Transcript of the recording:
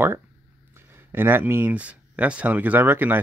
And that means that's telling me, because I recognize